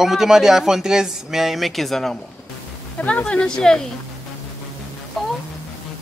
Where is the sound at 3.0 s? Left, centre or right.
Centre.